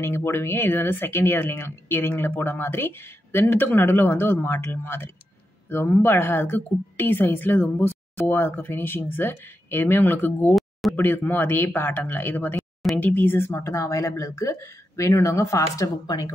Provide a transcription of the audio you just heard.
நீங்கள் போடுவீங்க. இது வந்து செகண்ட் இயரிங்கில் போட மாதிரி. ரெண்டுத்துக்கும் நடுவில் வந்து ஒரு மாட்டல் மாதிரி ரொம்ப அழகாக இருக்குது. குட்டி சைஸில் ரொம்ப ஸ்லோவாக இருக்குது ஃபினிஷிங்ஸு. எதுவுமே உங்களுக்கு கோல்டு எப்படி இருக்குமோ அதே பேட்டர்னில். இது பார்த்தீங்கன்னா 20 பீசஸ் மட்டும் தான் அவைலபிள் இருக்குது. வேணுன்றவங்க ஃபாஸ்ட்டாக புக் பண்ணிக்கோங்க.